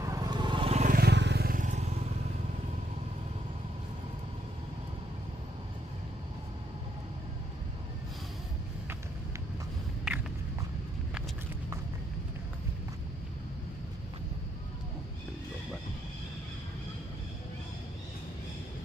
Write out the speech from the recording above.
បាត់។